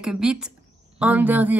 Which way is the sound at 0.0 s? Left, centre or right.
Centre.